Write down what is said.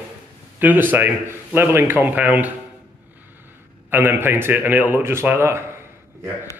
Do the same, leveling compound, and then paint it, and it'll look just like that. Yeah.